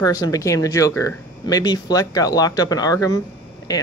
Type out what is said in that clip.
Person became the Joker. Maybe Fleck got locked up in Arkham and